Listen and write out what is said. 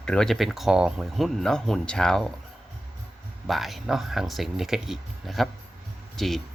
หรือว่าจะเป็นคอหวยหุ้นเนาะหุ้นเช้า บ่ายเนาะฮั่งเส็งนิเคอินะครับ จีน